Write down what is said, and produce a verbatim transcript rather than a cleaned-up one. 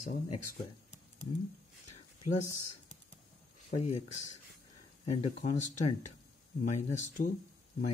Seven x square plus five x and constant minus two.